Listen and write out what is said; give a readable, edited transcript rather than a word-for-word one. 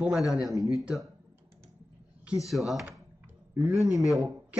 Pour ma dernière minute, qui sera le numéro